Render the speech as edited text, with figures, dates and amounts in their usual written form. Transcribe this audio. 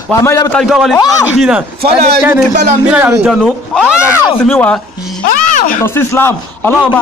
Wà á máa yàtọ̀ gbọ́rọ̀ lè Islam dínà. Fala yuqbala Ẹnikẹ́ni nínú minhu. àlùjọ̀nù ọlọ́run ẹ̀sìn mi wá yàtọ̀ sí Islam, Ọlọ́run bá.